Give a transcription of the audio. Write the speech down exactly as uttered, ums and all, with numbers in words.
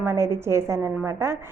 అనేది చేశాను అనమాట.